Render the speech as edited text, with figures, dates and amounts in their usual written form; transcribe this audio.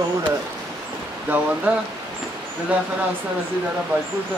او را دوانده، بالاخره از سر از این دره مجبور شده.